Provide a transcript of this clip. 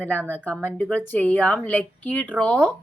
കമന്റുകൾ ചെയ്യാം. Lucky draw.